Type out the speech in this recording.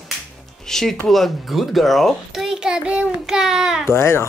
Šikula good girl. To je kabelka. To je no.